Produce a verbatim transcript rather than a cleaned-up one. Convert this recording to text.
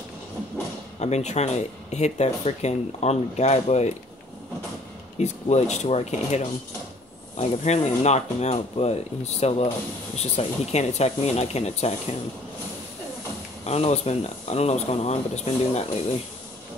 I've been trying to hit that freaking armored guy, but he's glitched to where I can't hit him. Like, apparently I knocked him out, but he's still up. It's just like he can't attack me and I can't attack him. I don't know what's been, I don't know what's going on, but it's been doing that lately.